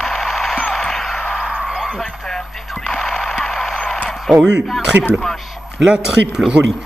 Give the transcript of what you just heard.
Oh oui, triple. La triple, joli.